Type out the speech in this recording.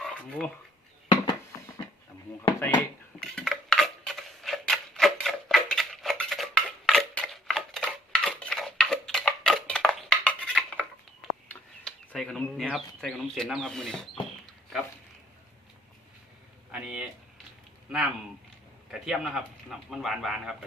โอ้ ตำหูครับใส่ขนมเนี่ยครับใส่ขนมเสียนน้ำครับมือนี้ ครับ อันนี้ น้ำกระเทียมนะครับน้ำมันหวานหวานๆนะครับ